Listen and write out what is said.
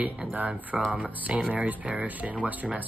And I'm from St. Mary's Parish in Western Massachusetts.